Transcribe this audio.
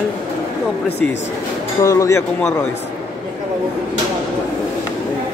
No preciso. Todos los días como arroz.